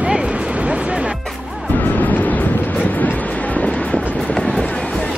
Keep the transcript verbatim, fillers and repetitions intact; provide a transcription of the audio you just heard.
Hey, that's so nice.